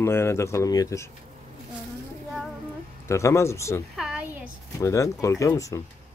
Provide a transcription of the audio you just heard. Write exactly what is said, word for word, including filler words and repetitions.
Ayağına takalım getir. Takamaz mısın? Hayır. Neden? Korkuyor musun?